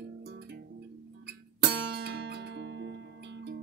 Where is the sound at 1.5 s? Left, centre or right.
Right.